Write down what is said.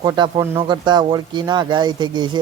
ખોટા ફોન ન કરતા, ઓળખી ના ગાય થઈ ગઈ છે.